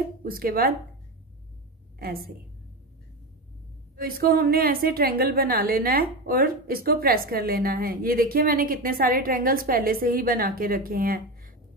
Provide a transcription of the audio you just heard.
उसके बाद ऐसे। तो इसको हमने ऐसे ट्रायंगल बना लेना है और इसको प्रेस कर लेना है। ये देखिए मैंने कितने सारे ट्रायंगल्स पहले से ही बना के रखे हैं।